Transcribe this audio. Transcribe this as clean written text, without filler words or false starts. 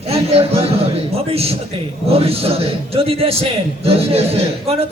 ভবিষ্যতে যদি দেশের।